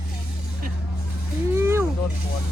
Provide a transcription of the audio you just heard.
อิ๊ว โดนฝน